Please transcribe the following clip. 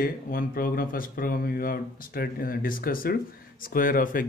One program, first program you have discussed square of a.